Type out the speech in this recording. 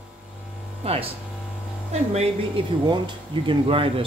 Nice. And maybe if you want, you can grind a